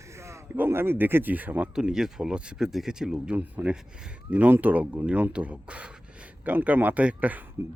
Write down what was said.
এবং আমি দেখেছি, আমার তো নিজের ফলোয়ারশিপে দেখেছি লোকজন মানে নিরন্তর অজ্ঞ, নিরন্তর অজ্ঞ। কারণ কার মাথায় একটা